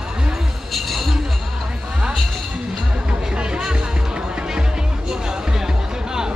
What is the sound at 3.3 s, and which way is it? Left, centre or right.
Music, right.